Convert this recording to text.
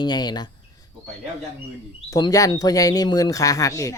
หญ่ๆนะ บ่ไปแล้วย่านมื่นอีก ผมย่านพ่อใหญ่นี่มื่นขาหักอีก